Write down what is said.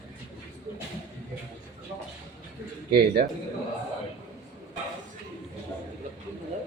Oke, dah.